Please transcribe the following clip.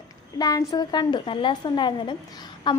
ഡാൻസൊക്കെ കണ്ടു, നല്ല രസമുണ്ടായിരുന്നാലും.